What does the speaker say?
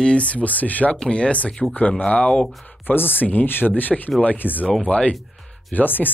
E se você já conhece aqui o canal, faz o seguinte, já deixa aquele likezão, vai. Já se